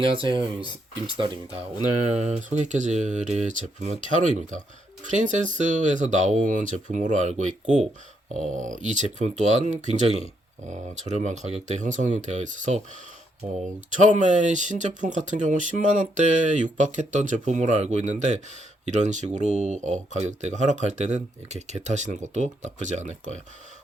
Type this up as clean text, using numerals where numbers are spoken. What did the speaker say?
안녕하세요, 임스달입니다. 오늘 소개해드릴 제품은 캬로입니다. 프린센스에서 나온 제품으로 알고 있고, 이 제품 또한 굉장히 저렴한 가격대 형성이 되어 있어서 처음에 신제품 같은 경우 10만원대 육박했던 제품으로 알고 있는데 이런 식으로 가격대가 하락할 때는 이렇게 get하시는 것도 나쁘지 않을 거예요.